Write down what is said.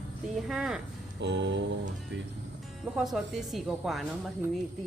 ตี 5 โอ้ตี บขสตี 4กว่าๆเนาะมาถึงนี่ตี